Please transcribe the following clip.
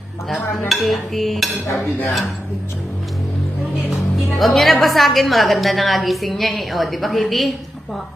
Love you, Katie. Gabi na. Huwag niyo na basagin, magaganda na nga gising niya eh. O, di ba, Katie? Opo.